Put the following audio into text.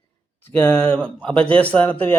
അപചയസ്ഥാനത്ത്.